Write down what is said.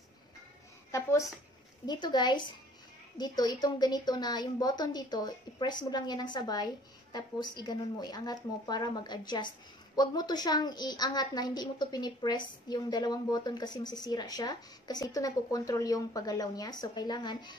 Tapos, dito guys, dito, itong ganito na, yung button dito, i-press mo lang yan ng sabay. Tapos, iganon mo, iangat mo para mag-adjust. Huwag mo to siyang iangat na hindi mo to pinipress yung dalawang button kasi masisira siya. Kasi ito nagko-control yung paggalaw niya. So, kailangan